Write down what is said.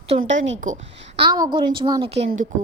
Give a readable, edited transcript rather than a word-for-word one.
ఉంటుంది నీకు. ఆమె గురించి మనకెందుకు?